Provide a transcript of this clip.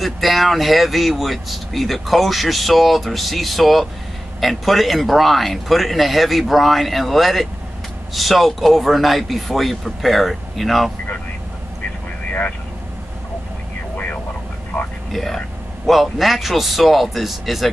It down heavy with either kosher salt or sea salt and put it in brine. Put it in a heavy brine and let it soak overnight before you prepare it, you know? Because basically the acids will hopefully eat away a lot of the toxins. Yeah. Well, natural salt is a